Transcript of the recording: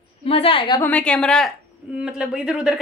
मजा आएगा। अब हमें कैमरा मतलब इधर उधर।